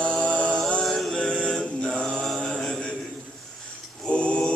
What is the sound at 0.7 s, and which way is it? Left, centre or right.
Speech, centre.